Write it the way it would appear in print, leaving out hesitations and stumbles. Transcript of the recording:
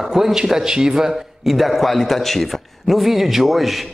Quantitativa e da qualitativa. No vídeo de hoje,